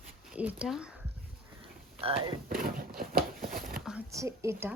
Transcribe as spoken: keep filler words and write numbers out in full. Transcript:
এটা আর হচ্ছে এটা।